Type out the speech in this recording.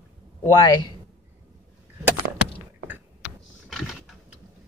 Why?